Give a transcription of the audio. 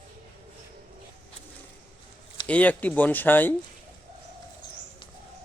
এই একটি বনসাই।